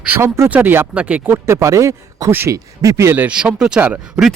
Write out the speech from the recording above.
সম্প্রচারই আপনাকে করতে পারে খুশি। বিপিএল এর সম্প্রচার।